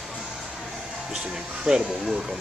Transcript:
Just an incredible work on